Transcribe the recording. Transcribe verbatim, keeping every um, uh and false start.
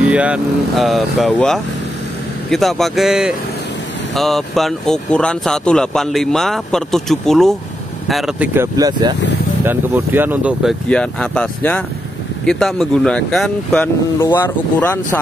Bagian eh, bawah kita pakai eh, ban ukuran seratus delapan puluh lima per tujuh puluh R tiga belas ya. Dan kemudian untuk bagian atasnya kita menggunakan ban luar ukuran.